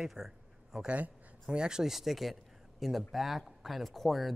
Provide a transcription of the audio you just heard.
Paper, okay? And we actually stick it in the back kind of corner.